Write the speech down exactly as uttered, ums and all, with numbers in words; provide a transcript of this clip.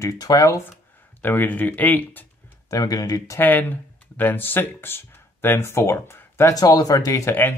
Do twelve, then we're gonna do eight, then we're gonna do ten, then six, then four. That's all of our data.